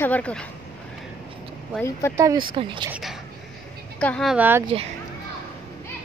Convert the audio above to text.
सब्र करो, तो भाई पता भी उसका नहीं चलता कहाँ भाग जाए।